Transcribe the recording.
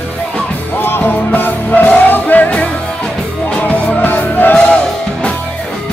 A whole lot of love, baby. A whole lot of love.